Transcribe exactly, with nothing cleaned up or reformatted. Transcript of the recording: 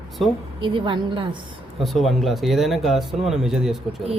So ఇది one glass. So one glass, ఏదైనా గ్లాస్తో మనం మెజర్ చేసుకోవచ్చు కదా.